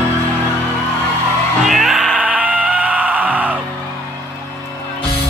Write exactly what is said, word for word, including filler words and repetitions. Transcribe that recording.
Yeah!